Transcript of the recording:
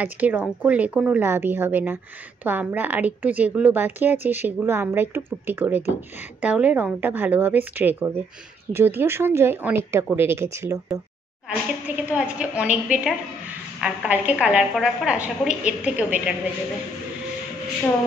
আজকে রং করলে কোনো লাভই হবে না। তো আমরা আর একটু যেগুলো বাকি আছে সেগুলো আমরা একটু পুট্টি করে দিই, তাহলে রংটা ভালোভাবে স্ট্রে করবে। যদিও সঞ্জয় অনেকটা করে রেখেছিল। কালকের থেকে তো আজকে অনেক বেটার, আর কালকে কালার করার পর আশা করি এর থেকেও বেটার হয়ে যাবে। তো।